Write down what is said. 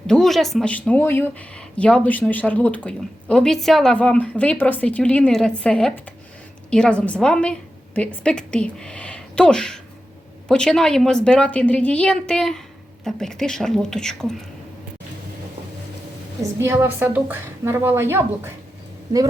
Дуже смачною яблучною шарлоткою. Обіцяла вам випросити у Ліни рецепт і разом з вами спекти. Тож, починаємо збирати інгредієнти та пекти шарлоточку. Збігала в садок, нарвала яблук. Не